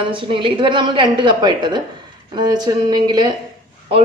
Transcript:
എന്ന് വെച്ചിട്ടുണ്ടെങ്കിൽ ഇതുവരെ നമ്മൾ 2 കപ്പാണ് ഇട്ടത്. എന്താണെന്ന് വെച്ചിട്ടുണ്ടെങ്കിൽ.